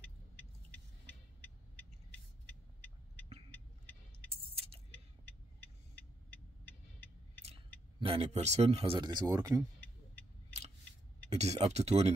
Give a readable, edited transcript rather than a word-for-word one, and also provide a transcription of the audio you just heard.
90% hazard is working. It is up to 20.